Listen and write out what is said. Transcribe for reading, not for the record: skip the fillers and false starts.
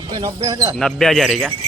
90,000. 90,000 है क्या?